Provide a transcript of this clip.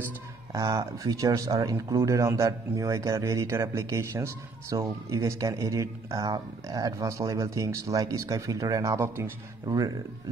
Features are included on that MIUI Gallery Editor applications, so you guys can edit advanced level things like sky filter and other things.